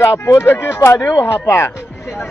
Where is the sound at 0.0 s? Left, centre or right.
Left.